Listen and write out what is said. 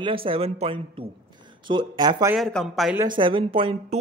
7.2. So FIR compiler 7.2